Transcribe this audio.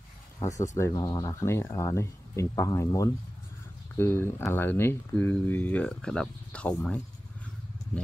ហើយសួស្តីបងប្អូនអរគ្នានេះពេញប៉ោះថ្ងៃមុនគឺឥឡូវនេះគឺវាក្តាប់ធំហើយ។